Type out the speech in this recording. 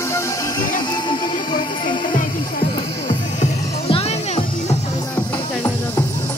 Madam उनके लिए थोड़ा सा सेंटर में आके इशारा करो थोड़ा सा। करने दो।